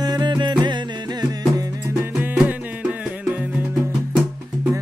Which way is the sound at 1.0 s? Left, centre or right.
Right.